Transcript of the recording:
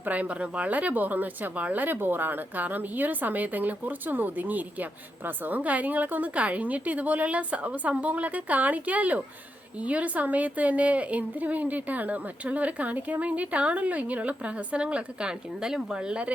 അഭിപ്രായം പറഞ്ഞു. വളരെ ബോറെന്ന് വെച്ചാൽ വളരെ ബോറാണ്. കാരണം ഈ ഒരു സമയത്തെങ്കിലും കുറച്ചൊന്ന് ഒതുങ്ങിയിരിക്കാം. പ്രസവവും കാര്യങ്ങളൊക്കെ ഒന്ന് കഴിഞ്ഞിട്ട് ഇതുപോലെയുള്ള സംഭവങ്ങളൊക്കെ കാണിക്കാമല്ലോ. ഈ ഒരു സമയത്ത് തന്നെ എന്തിനു വേണ്ടിയിട്ടാണ്? മറ്റുള്ളവരെ കാണിക്കാൻ വേണ്ടിയിട്ടാണല്ലോ ഇങ്ങനെയുള്ള പ്രഹസനങ്ങളൊക്കെ കാണിക്കുന്നത്. എന്തായാലും വളരെ